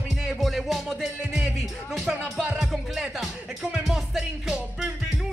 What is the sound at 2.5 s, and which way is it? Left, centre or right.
Music, centre.